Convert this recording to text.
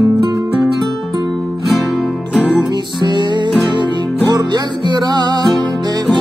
Tu misericordia es grande.